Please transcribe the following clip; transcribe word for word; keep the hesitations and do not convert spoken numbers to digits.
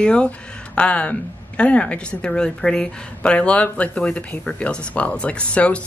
Um, I don't know, I just think they're really pretty, but I love like the way the paper feels as well. It's like so